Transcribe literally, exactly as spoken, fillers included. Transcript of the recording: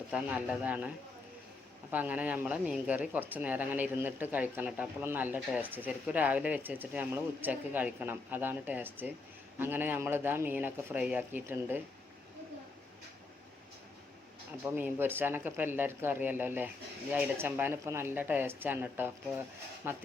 കൊടുത്താൽ നല്ലതാണ്. അപ്പോൾ അങ്ങനെ നമ്മൾ മീൻ കറി കുറച്ച് നേരം അങ്ങനെ ഇരുന്നിട്ട് കഴിക്കണം കേട്ടോ. അപ്പോൾ നല്ല ടേസ്റ്റ്. ശരിക്കും രാവിലെ വെച്ച് വെച്ചിട്ട് നമ്മൾ ഉച്ചയ്ക്ക് കഴിക്കണം, അതാണ് ടേസ്റ്റ്. അങ്ങനെ നമ്മളിതാ മീനൊക്കെ ഫ്രൈ ആക്കിയിട്ടുണ്ട്. അപ്പോൾ മീൻ പൊരിച്ചാനൊക്കെ ഇപ്പോൾ എല്ലാവർക്കും അറിയാമല്ലോ അല്ലേ? ഈ അയിലച്ചമ്പാൻ ഇപ്പോൾ നല്ല ടേസ്റ്റാണ് കേട്ടോ. അപ്പോൾ മത്തി.